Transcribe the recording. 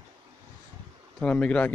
Tara migra.